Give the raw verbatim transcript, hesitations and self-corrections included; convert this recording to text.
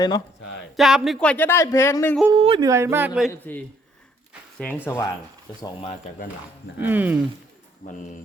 เนาะ ใช่ จับนี่กว่าจะได้แผงหนึ่งอู้ยเหนื่อยมากเลย ดูนะ FC แสงสว่างจะส่องมาจากด้านหลังนะฮะ อืม มัน